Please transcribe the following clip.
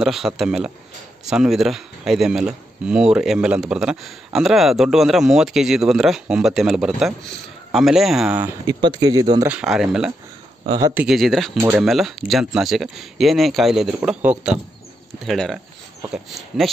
ಅಂದ್ರೆ 10 ml, ಸಣ್ಣವಿದ್ರೆ 5 ml, 3 ml ಅಂತ ಬರ್ತಾರೆ. ಅಂದ್ರೆ ದೊಡ್ಡ ಅಂದ್ರೆ 30 kg ಇದು ಬಂದ್ರೆ 9 ml ಬರುತ್ತೆ. ಆಮೇಲೆ 20 kg ಇದು ಅಂದ್ರೆ 6 ml, 10 kg ಇದ್ರೆ 3 ml ಜಂತುನಾಶಕ. ಏನೇ ಕಾಯಿಲೆ ಇದ್ರೂ ಕೂಡ ಹೋಗ್ತಾವೆ ಅಂತ ಹೇಳ್ಯಾರ. Okay, next.